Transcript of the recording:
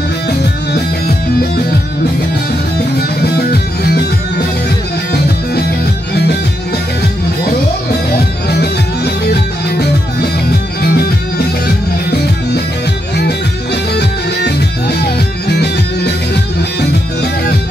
Varol.